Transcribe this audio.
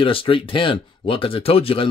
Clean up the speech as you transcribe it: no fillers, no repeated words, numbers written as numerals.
Get a straight tan. Well, because I told you, I